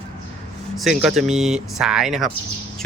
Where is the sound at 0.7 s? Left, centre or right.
Centre.